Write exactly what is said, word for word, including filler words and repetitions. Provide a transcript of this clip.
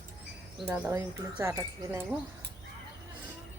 দাদাভাই উঠলে চাটা খেয়ে নেবো।